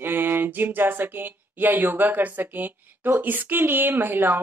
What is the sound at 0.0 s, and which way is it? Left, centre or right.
Speech, right.